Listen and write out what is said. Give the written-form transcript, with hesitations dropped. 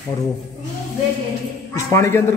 और वो इस पानी के अंदर।